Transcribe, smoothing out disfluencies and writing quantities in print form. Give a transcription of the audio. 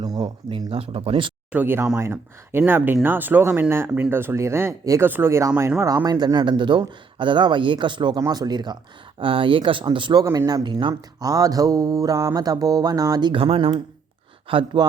அப்படின்னு தான் சொல்ல போகிறேன். ஸ்லோகி ராமாயணம் என்ன அப்படின்னா, ஸ்லோகம் என்ன அப்படின்றத சொல்லிடுறேன். ஏகஸ்லோகி ராமாயணமாக ராமாயணத்தில் என்ன நடந்ததோ அதை தான் அவள் ஏக ஸ்லோகமாக சொல்லியிருக்கா. அந்த ஸ்லோகம் என்ன அப்படின்னா, ஆதௌ ராம தபோவனாதி கமனம் ஹத்வா.